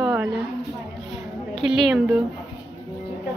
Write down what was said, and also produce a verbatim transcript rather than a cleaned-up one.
Olha, que lindo.